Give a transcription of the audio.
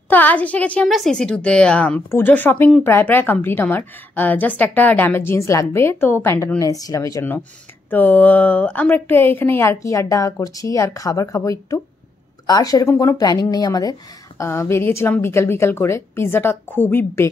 তো আজ এসে গেছি আমরা CC2-তে। পুজোর শপিং প্রায় প্রায় কমপ্লিট আমার, জাস্ট একটা ড্যামেজ জিন্স লাগবে, তো প্যান্টালুনে এসেছিলাম এই জন্য। তো আমরা একটু এখানে আর কি আড্ডা করছি আর খাবার খাবো একটু, আর সেরকম কোনো প্ল্যানিং নেই আমাদের। বেরিয়েছিলাম বিকাল বিকাল করে। পিৎজাটা খুবই।